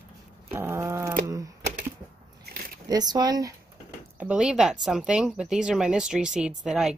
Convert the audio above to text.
This one, I believe that's something, but these are my mystery seeds that I